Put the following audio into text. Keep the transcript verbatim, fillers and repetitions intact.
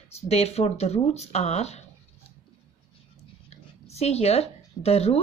Therefore, the roots are, see here, the roots.